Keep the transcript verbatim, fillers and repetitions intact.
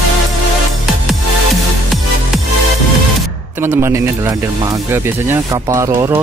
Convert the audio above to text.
Teman-teman, ini adalah dermaga. Biasanya kapal Roro.